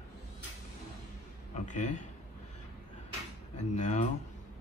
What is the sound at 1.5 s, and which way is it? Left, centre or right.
Speech, left.